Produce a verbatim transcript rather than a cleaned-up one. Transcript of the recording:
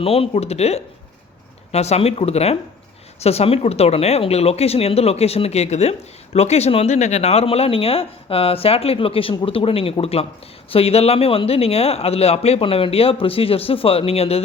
Known கொடுத்துட்டு நான் submit கொடுக்குறேன். ஸோ சப்மிட் கொடுத்த உடனே உங்களுக்கு லொக்கேஷன் எந்த லொக்கேஷன் கேட்குது. லொக்கேஷன் வந்து நீங்கள் நார்மலாக நீங்கள் சேட்டலைட் லொக்கேஷன் கொடுத்து கூட நீங்கள் கொடுக்கலாம். ஸோ இதெல்லாமே வந்து நீங்கள் அதில் அப்ளை பண்ண வேண்டிய ப்ரொசீஜர்ஸு. நீங்கள் அந்த.